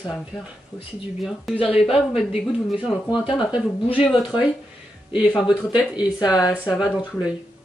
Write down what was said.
Ça va me faire aussi du bien. Si vous n'arrivez pas à vous mettre des gouttes, vous le mettez dans le coin interne, après vous bougez votre œil, et enfin votre tête, et ça va dans tout l'œil.